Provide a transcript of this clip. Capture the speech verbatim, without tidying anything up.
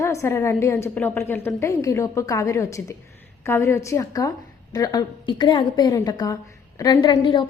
సరే రండి అని చెప్పి లోపలికి వెళ్తుంటే ఇంక ఈ లోపు కావేరి వచ్చింది. కావేరి వచ్చి, అక్క ఇక్కడే ఆగిపోయారంటక్క, రండి రండి లోపల.